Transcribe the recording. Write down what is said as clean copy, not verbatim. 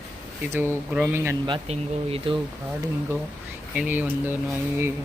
ಇದು grooming and ಬಾತಿಂಗು, ಇದು ಗಾರ್ಡಿಂಗು. ಇಲ್ಲಿ ಒಂದು ನಾಯಿ.